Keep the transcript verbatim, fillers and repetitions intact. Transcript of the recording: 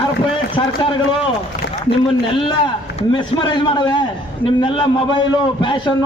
Corporate ಸರ್ಕಾರಗಳು ನಿಮ್ಮನ್ನೆಲ್ಲ mesmerise ಮಾಡವೆ. ನಿಮ್ಮನ್ನೆಲ್ಲ ಮೊಬೈಲು, ಫ್ಯಾಷನ್ನು.